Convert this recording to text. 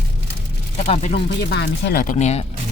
แต่ก่อนเป็นโรงพยาบาลไม่ใช่เหรอตรงเนี้ย?